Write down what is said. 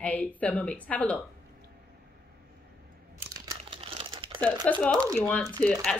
A Thermomix. Have a look. So first of all, you want to add